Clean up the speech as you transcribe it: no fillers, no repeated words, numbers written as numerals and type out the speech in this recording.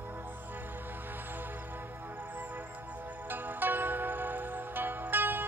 (no speech)